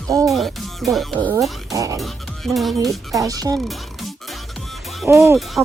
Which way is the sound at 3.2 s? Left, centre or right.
Centre.